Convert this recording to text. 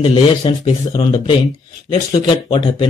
The layers and spaces around the brain, let's look at what happens.